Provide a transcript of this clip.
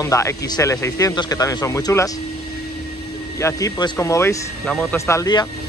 Honda XL600, que también son muy chulas. Y aquí, pues como veis, la moto está al día.